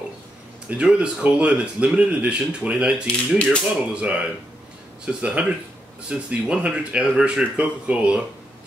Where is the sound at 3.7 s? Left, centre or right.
Centre.